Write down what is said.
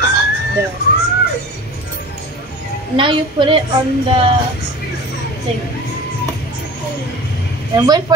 There. Now you put it on the thing. And wait for